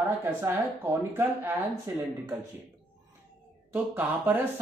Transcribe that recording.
कैसा है? Conical and cylindrical shape. तो कहां पर है?